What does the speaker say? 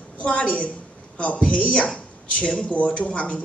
花莲好培养全国中华民国。